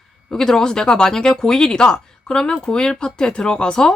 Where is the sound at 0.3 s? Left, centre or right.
Centre.